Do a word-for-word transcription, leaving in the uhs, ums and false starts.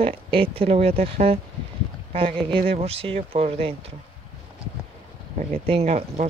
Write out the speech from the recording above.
Este lo voy a tejer para que quede el bolsillo por dentro, para que tenga